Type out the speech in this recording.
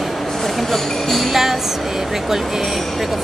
Por ejemplo, pilas, recoger.